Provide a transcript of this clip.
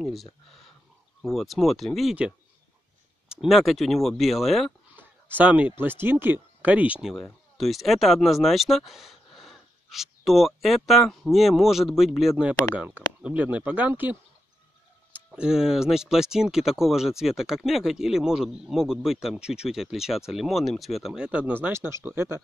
Нельзя. Вот, смотрим, видите? Мякоть у него белая, сами пластинки коричневые. То есть это однозначно, что это не может быть бледная поганка. У бледной поганки, значит, пластинки такого же цвета, как мякоть, или могут быть там чуть-чуть отличаться лимонным цветом. Это однозначно, что это